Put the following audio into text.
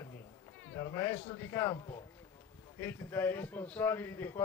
Dal maestro di campo e dai responsabili dei